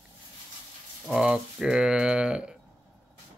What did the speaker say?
Och.